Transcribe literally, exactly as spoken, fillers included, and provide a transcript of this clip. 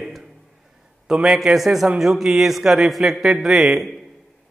तो मैं कैसे समझूं कि ये इसका रिफ्लेक्टेड रे?